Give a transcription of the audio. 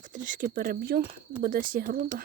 Трішки переб'ю, бо десь є груба.